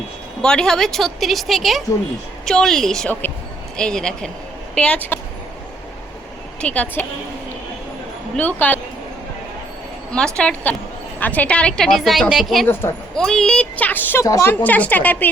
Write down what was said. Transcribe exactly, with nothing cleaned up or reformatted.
Body হবে ছত্রিশ থেকে চল্লিশ। চল্লিশ, ওকে। এই যে দেখেন পেঁয়াজ, ঠিক আছে, blue colour, mustard colour. আচ্ছা, এটা আরেকটা ডিজাইন দেখেন, অনলি চারশো পঞ্চাশ টাকায় পেয়ে।